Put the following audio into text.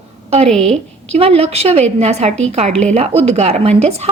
अरे किंवा लक्ष वेधण्यासाठी काढलेला उद्गार म्हणजेच.